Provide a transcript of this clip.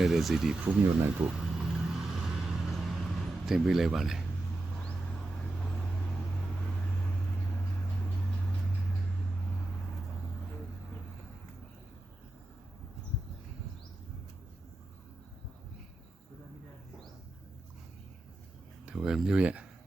တဲ့စေတီဖူးမြော်နိုင်ဖို့တင်ပေးလိုက်ပါတယ်။ ထားဝယ်မြို့ရဲ့။